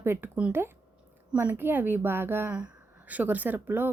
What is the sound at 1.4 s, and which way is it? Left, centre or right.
A woman's voice, right.